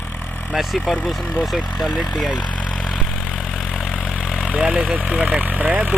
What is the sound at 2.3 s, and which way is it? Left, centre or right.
Vehicle, left.